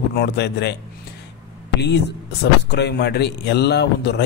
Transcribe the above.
ನೋಡ್ತಾ ಇದ್ದರೆ please subscribe ಮಾಡಿರಿ. ಎಲ್ಲ ಒಂದು.